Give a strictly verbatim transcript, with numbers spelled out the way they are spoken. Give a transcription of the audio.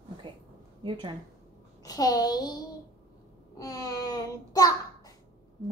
Okay, your turn. K and duck.